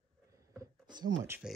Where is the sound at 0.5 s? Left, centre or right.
Centre.